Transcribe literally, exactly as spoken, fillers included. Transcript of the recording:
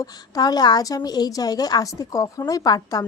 তাহলে আজ আমি এই জায়গায় আসতে কখনোই পারতাম।